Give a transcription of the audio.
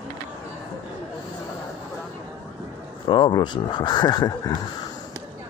O, proszę.